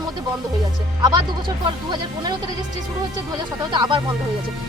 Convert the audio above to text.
মধ্যে বন্ধ হয়ে যাচ্ছে। আবার 2 বছর পর 2015-তে রেজিস্ট্রি শুরু হচ্ছে, 2017-তে আবার বন্ধ হয়ে যাচ্ছে।